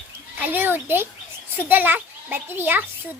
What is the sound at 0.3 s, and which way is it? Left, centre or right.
A child's voice, right.